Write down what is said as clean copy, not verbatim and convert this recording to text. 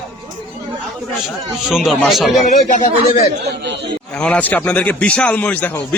সুন্দর মাশাআল্লাহ। এখন আজকে আপনাদেরকে বিশাল মহিষ দেখাবো।